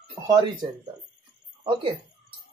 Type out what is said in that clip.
horizontal. Okay.